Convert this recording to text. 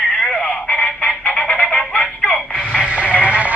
Yeah. Let's go.